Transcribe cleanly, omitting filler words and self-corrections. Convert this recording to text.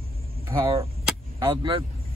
Power outlet.